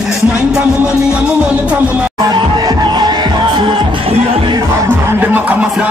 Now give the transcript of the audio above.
Mind for my money and my money for my mind. We are the bad man, them a come a.